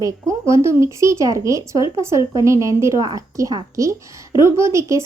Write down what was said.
ಬೇಕು. ಒಂದು ಮಿಕ್ಸಿ ಜಾರ್ಗೆ ಸ್ವಲ್ಪ ಸ್ವಲ್ಪನೇ ನೆಂದಿರೋ ಅಕ್ಕಿ ಹಾಕಿ ರುಬ್ಬೋದಕ್ಕೆ.